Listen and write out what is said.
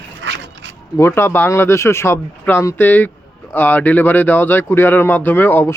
গোটা বাংলাদেশের সব প্রান্তেই ডেলিভারি দেওয়া যায় কুরিয়ারের মাধ্যমে। অবশ্যই।